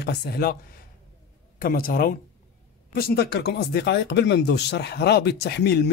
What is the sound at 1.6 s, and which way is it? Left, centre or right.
Speech, left.